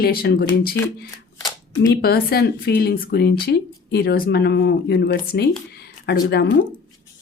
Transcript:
Relation గురించి, మీ person feelings గురించి ఈరోజు మనము యూనివర్స్ని అడుగుదాము.